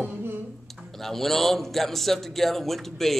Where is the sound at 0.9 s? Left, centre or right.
Centre.